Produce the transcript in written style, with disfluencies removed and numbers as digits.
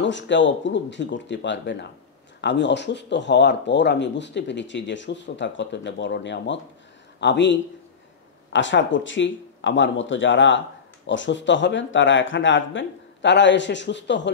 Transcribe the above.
মানুষ কেউ উপলব্ধি করতে পারবে না। আমি অসুস্থ হওয়ার পর আমি বুঝতে পেরেছি যে সুস্থতা কত বড় নিয়ামত। আমি আশা করছি আমার মতো যারা অসুস্থ হবেন তারা এখানে আসবেন, তারা এসে সুস্থ হলে।